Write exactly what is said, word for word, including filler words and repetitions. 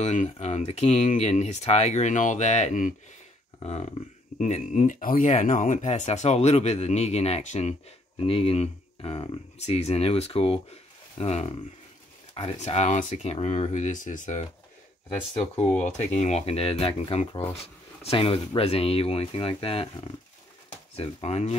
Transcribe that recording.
Um, the king and his tiger and all that, and um, oh yeah, no, I went past. I saw a little bit of the Negan action, the Negan um, season. It was cool. Um, I, just, I honestly can't remember who this is, so but that's still cool. I'll take any Walking Dead that I can come across. Same with Resident Evil, anything like that. Um, is it Vanya?